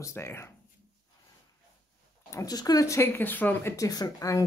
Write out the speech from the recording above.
There. I'm just going to take it from a different angle.